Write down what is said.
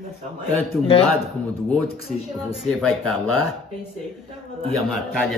Tanto um lado como do outro, que você vai estar lá e a Natália.